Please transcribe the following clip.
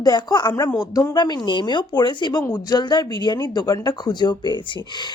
দেখো আমরা মধ্যমগ্রামে নেমেও পড়েছি এবং উজ্জ্বলদার বিরিয়ানির দোকানটা খুঁজেও পেয়েছি।